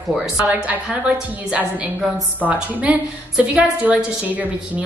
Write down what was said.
Pores. Product I kind of like to use as an ingrown spot treatment. So if you guys do like to shave your bikini